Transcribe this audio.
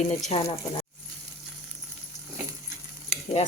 छान आपण. या.